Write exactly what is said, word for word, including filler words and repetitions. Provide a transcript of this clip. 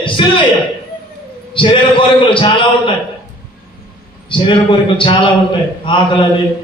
సిలువేయాలి. శరీర కోరికలు చాలా ఉంటాయి, శరీర కోరికలు చాలా ఉంటాయి. ఆకలని.